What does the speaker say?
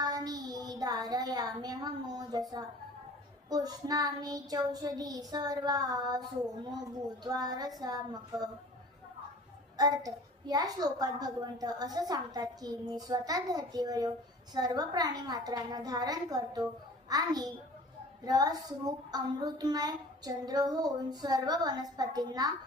धारयाम्यहमोजसा. पुष्णामि चौषधीः सर्वाः सोमो भूत्वा रसात्मकः. अर्थ, या श्लोकात भगवंत असं सांगतात की मी स्वतः धर्तीवर येऊन सर्व प्राणी मात्रांना धारण करतो आणि रस रूप अमृतमय चंद्र होऊन सर्व वनस्पतींना.